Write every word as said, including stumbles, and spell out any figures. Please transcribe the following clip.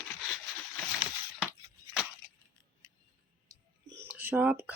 সব।